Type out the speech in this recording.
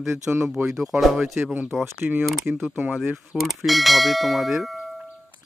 জন্য বৈধ করা হয়েছে এবং 10টি নিয়ম কিন্তু তোমাদের ফুলফিলভাবে তোমাদের।